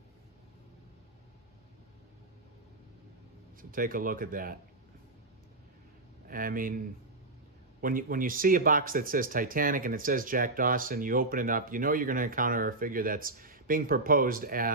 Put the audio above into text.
So take a look at that. I mean, when you see a box that says Titanic and it says Jack Dawson, you open it up, you know you're going to encounter a figure that's being proposed